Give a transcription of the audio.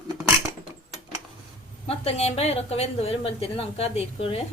മത്തങ്ങയും പയറൊക്കെ വെന്ത് വരുമ്പോഴത്തേന് നമുക്ക് അതിൽ കൂടെ